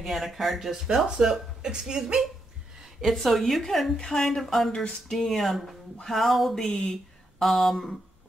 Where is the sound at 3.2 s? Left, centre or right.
Centre.